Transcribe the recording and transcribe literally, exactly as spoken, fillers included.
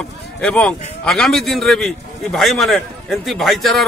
ଏବଂ ଆଗାମୀ ଦିନରେ ବି ଇ ଭାଇମାନେ ଏମିତି ଭାଇଚାରା।